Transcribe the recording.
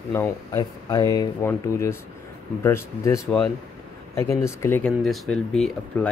Now if I want to just brush this one, I can just click and this will be applied.